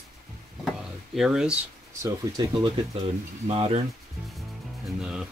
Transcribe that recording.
eras. So if we take a look at the modern and the